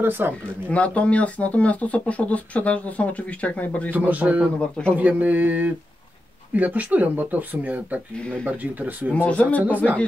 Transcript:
Sample mieli. Natomiast to, co poszło do sprzedaży, to są oczywiście jak najbardziej To smartfony może pełnowartościowe. Powiemy, ile kosztują, bo to w sumie tak najbardziej interesujące. Możemy powiedzieć,